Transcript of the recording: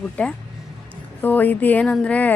ಬಿಟ್ಟೆ. ಸೊ ಇದು ಏನಂದರೆ.